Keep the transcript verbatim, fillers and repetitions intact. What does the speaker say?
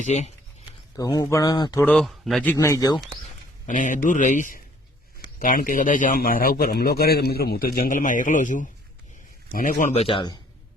છે. તો હું પણ થોડો નજીક નહીં જાઉં અને દૂર રહીશ, કારણ કે કદાચ આમ મારા ઉપર હુમલો કરે તો મિત્રો, હું તો જંગલમાં એકલો છું, મને કોણ બચાવે?